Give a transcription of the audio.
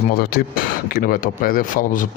Motor Tip, aqui no Betopédia, fala-vos o